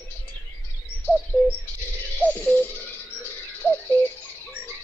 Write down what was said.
(no speech)